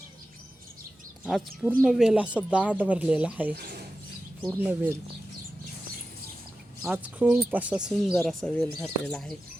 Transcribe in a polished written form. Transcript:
आज पूर्ण वेल असा दाट भरलेला आहे. पूर्ण वेल आज खूप असा सुंदर असा वेल भरलेला आहे.